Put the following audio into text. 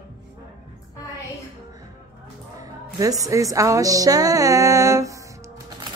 Hi. This is our chef.